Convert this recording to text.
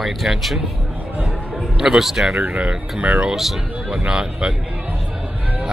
My attention. Those standard Camaros and whatnot, but.